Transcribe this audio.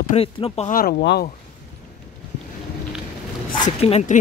अरे इतना पहाड़, wow. Sikkim entry.